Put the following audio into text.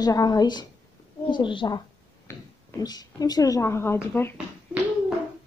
رجعها، ايش رجعها، امشي امشي رجعها غادي بر.